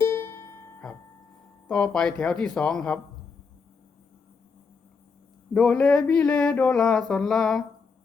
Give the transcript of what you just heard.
ครับ ต่อไปแถวที่สองครับ โดเลมีเลโดลาซอลลา